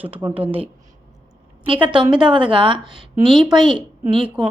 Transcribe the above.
చుట్టుకుంటుంది. ఇక తొమ్మిదవదిగా నీపై నీకు.